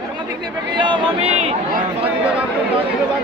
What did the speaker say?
দিক দিয়ে বেঁকে যাও মামি।